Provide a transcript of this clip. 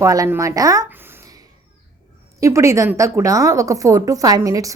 ఇప్పుడు ఇదంతా కూడా ఒక 4 to 5 minutes.